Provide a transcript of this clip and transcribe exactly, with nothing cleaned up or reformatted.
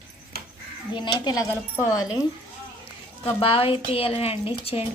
దీన్ని అయితే ఇలా కలుపుకోవాలి. ఇంకా బాగా అయితే వేయాలనండి చేను.